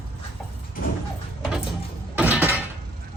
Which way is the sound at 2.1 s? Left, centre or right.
Centre.